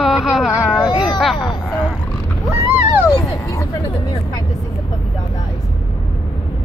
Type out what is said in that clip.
He's in front of the mirror practicing the puppy dog eyes.